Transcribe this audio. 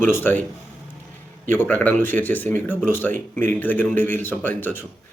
వస్తాయి. ఈ యొక్క ప్రకటనలు షేర్ చేస్తే మీకు డబ్బులు వస్తాయి. మీరు ఇంటి దగ్గర ఉండే వేలు సంపాదించవచ్చు.